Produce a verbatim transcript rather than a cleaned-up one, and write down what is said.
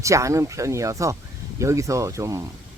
않은 편이어서 여기서 좀.